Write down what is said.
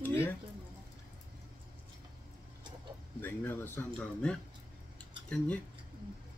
예. 냉면을 싼 다음에 깻잎? 응.